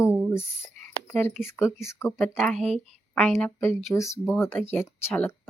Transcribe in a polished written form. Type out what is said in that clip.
तर किसको किसको पता है, पाइनएप्पल जूस बहुत ही अच्छा लगता.